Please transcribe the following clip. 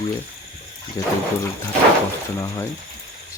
দিয়ে, যাতে গরুর থাকতে কষ্ট না হয়।